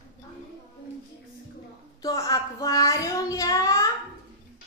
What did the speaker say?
To akvarium, ja.